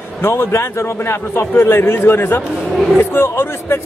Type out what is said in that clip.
Normal ब्रान्ड्सहरूमा पनि आफ्नो सफ्टवेयरलाई release गर्नेछ। यसको अरू स्पेक्स।